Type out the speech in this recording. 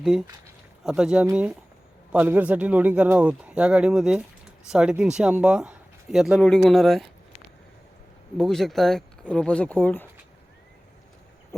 आता जे आम्ही पालघरसाठी लोडिंग करणार आहोत, या गाडीमध्ये 350 आंबा यातला लोडिंग होणार आहे. बघू शकताय रोपाचं खोड.